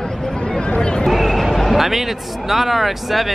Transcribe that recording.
I mean, it's not RX-7.